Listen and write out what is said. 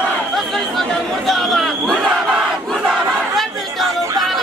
मुर्दाबाद।